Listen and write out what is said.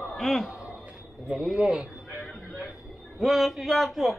When you see your choke.